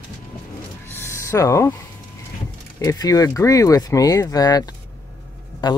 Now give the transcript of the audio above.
So, if you agree with me that a